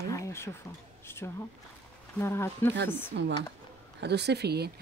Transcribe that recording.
هاي شوفوا، شفتوها؟ راها تنفس. هادو صيفيين.